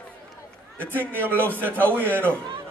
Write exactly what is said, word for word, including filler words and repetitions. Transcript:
The thing named Love Set Away, you know.